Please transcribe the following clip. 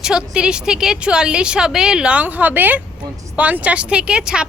36 থেকে 44 হবে, লং হবে 50 থেকে।